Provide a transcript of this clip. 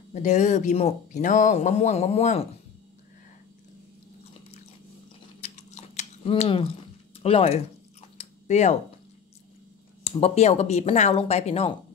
มาเด้อพี่โมพี่น้องมะม่วงมะม่วง อร่อย เปรี้ยว บ่เปรี้ยวก็บีบมะนาวลงไปพี่น้อง